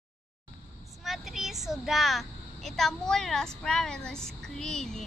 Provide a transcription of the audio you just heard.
Смотри сюда, эта моль расправилась крылья.